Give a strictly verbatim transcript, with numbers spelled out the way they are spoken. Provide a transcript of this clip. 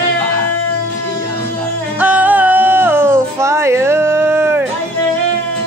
Oh, fire.